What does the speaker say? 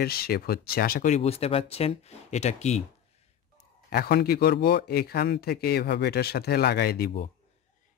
Shape হচ্ছে। আশা করি বুঝতে পারছেন এটা কি। এখন কি করব, এখান থেকে এভাবে এটার সাথে লাগাই দিব।